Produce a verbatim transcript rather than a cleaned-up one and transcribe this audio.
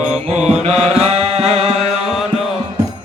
Narayan.